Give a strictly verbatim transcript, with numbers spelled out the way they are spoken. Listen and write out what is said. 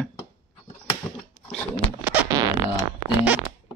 सो लगाते हैं।